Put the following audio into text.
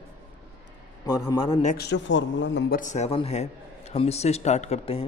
और हमारा नेक्स्ट जो फार्मूला नंबर 7 है, हम इससे स्टार्ट करते हैं।